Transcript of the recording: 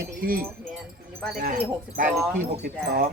ที่ แม่นกินอยู่บ้านเลขที่62 บ้านเลขที่ 62